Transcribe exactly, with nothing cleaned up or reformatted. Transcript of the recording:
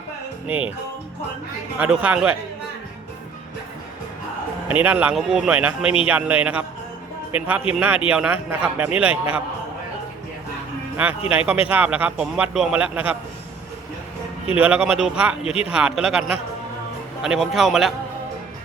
นี่ อ่ะดูข้างด้วย อันนี้ด้านหลังอุ้มๆหน่อยนะไม่มียันเลยนะครับ เป็นพระพิมพ์หน้าเดียวนะนะครับ แบบนี้เลยนะครับ อ่ะที่ไหนก็ไม่ทราบแล้วครับ ผมวัดดวงมาแล้วนะครับ ที่เหลือเราก็มาดูพระอยู่ที่ถาดกันแล้วกันนะ อันนี้ผมเช่ามาแล้ว